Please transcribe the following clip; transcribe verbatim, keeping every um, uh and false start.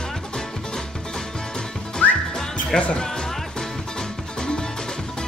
Casa.